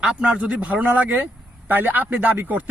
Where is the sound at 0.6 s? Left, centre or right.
Right.